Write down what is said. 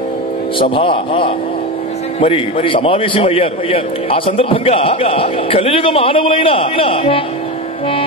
సభ మరి సమావేశం అయ్యారు. ఆ సందర్భంగా కలియుగ మానవులైన.